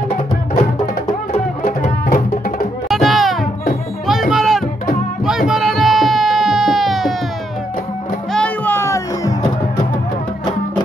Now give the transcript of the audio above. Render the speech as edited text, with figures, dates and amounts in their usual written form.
Boy Maroon, Boy Maroon, ey waay.